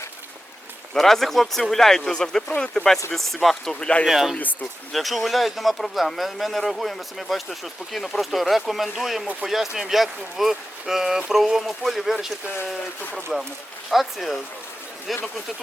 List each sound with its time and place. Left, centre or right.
0.9 s speech: centre
3.8 s speech: centre
4.0 s speech: centre
13.3 s speech: centre